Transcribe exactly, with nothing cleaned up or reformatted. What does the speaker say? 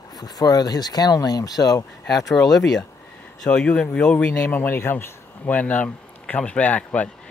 for his kennel name. So after Olivia. So you can you'll rename him when he comes when um, comes back. But.